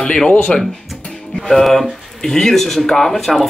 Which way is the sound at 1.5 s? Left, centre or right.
Centre.